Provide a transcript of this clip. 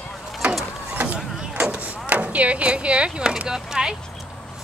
Here, here, here. You want me to go up high?